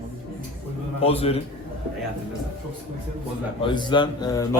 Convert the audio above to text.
Poz verin. O yüzden.